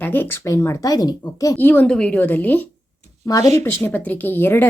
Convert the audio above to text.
ಆಗಿ ಎಕ್ಸ್ಪ್ಲೈನ್ ಮಾಡ್ತಾ ಇದ್ದೀನಿ. ಓಕೆ, ಈ ಒಂದು ವಿಡಿಯೋದಲ್ಲಿ ಮಾದರಿ ಪ್ರಶ್ನೆ ಪತ್ರಿಕೆ 2.